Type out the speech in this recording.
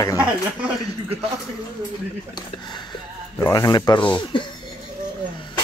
Bájenle, perro.